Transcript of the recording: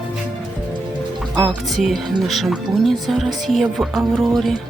Акції на шампуні зараз є в Аврорі.